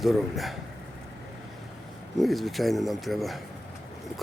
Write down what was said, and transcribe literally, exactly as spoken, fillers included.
Здоров'я. Ну і, звичайно, нам треба.